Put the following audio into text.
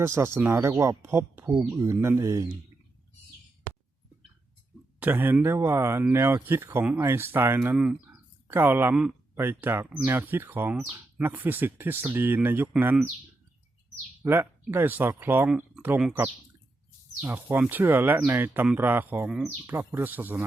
ธศาสนาเรียกว่าภพภูมิอื่นนั่นเอง จะเห็นได้ว่าแนวคิดของไอน์สไตน์นั้นก้าวล้ำไปจากแนวคิดของนักฟิสิกส์ทฤษฎีในยุคนั้น และได้สอดคล้องตรงกับ ความเชื่อและในตำราของพระพุทธศาสนา